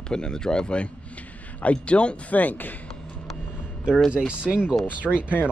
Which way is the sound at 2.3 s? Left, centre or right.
Left.